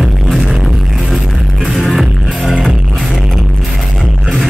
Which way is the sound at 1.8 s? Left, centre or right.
Centre.